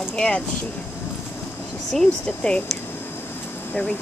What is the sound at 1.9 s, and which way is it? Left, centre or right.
Speech, centre.